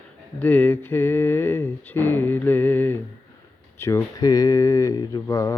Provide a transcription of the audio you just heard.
দেখেছিলে চোখের।